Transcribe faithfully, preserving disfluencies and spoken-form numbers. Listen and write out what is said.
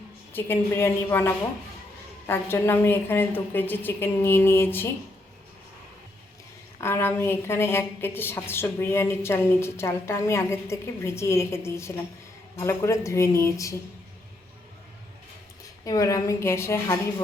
Chicken biryani বানাবো। তার জন্য আমি এখানে দু কেজি চিকেন নিয়ে নিয়েছি। আর আমি এখানে এক কেজি সাতশো বিরিয়ানির চাল নিয়েছি। চালটা আমি আগের থেকে ভিজিয়ে রেখে দিয়েছিলাম, ভালো করে ধুয়ে নিয়েছি। এবার আমি গ্যাসে হাঁড়ি।